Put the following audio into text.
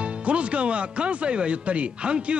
この時間は関西はゆったり阪急。